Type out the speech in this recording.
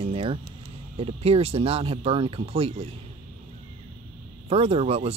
In there, it appears to not have burned completely. Further, what was